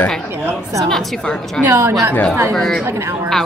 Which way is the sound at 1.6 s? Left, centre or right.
Right.